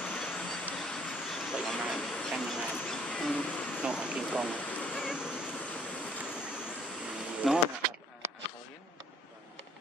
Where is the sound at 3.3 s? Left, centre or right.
Left.